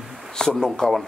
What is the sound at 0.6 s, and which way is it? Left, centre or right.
Speech, centre.